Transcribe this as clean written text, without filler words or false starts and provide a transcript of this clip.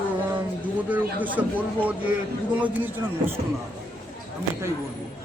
যুবদের উদ্দেশ্যে বলবো যে পুরোনো জিনিস যেন নষ্ট না হয়, আমি এটাই বলবো।